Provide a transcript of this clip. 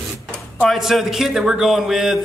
All right, so the kit that we're going with